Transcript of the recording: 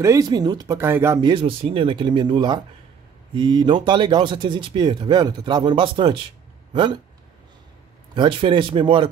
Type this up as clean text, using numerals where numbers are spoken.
3 minutos para carregar mesmo assim, né, naquele menu lá. E não tá legal o 720p, tá vendo? Tá travando bastante, tá vendo? Olha a diferença de memória.